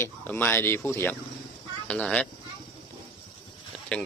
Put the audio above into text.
Mai đi Phú Thiện là hết. Chân.